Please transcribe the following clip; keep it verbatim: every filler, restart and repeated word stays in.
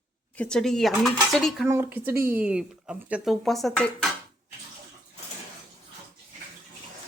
खिचडी, आम्ही खिचडी खाणार, खिचडी. आमच्या तर उपवासाचे.